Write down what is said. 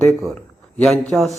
यांच्या.